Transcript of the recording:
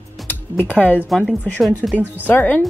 Because one thing for sure and two things for certain.